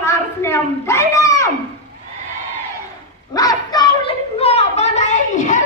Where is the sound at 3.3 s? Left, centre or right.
Centre.